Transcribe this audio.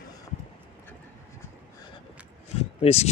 Eski.